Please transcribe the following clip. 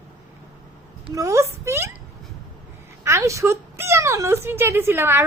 Nose pin? আমি সত্যি জানো নোজপিন চাইতেছিলাম। আর।